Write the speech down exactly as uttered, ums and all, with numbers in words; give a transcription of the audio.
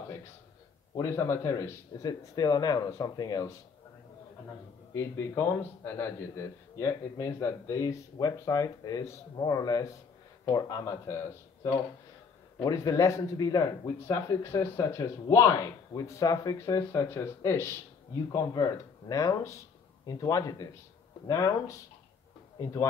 Suffix. What is amateurish? Is it still a noun or something else? An adjective. It becomes an adjective. Yeah, it means that this website is more or less for amateurs. So, what is the lesson to be learned? With suffixes such as y, with suffixes such as ish, you convert nouns into adjectives. Nouns into